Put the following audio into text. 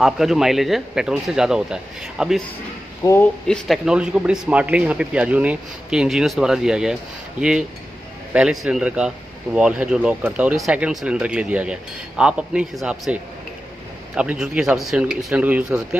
आपका जो माइलेज है पेट्रोल से ज़्यादा होता है। अब इस टेक्नोलॉजी को बड़ी स्मार्टली यहाँ पे पियाजियो ने के इंजीनियर्स द्वारा दिया गया है। ये पहले सिलेंडर का वॉल है जो लॉक करता है और ये सेकंड सिलेंडर के लिए दिया गया है। आप अपने हिसाब से, अपनी जरूरत के हिसाब से सिलेंडर को यूज़ कर सकते हैं।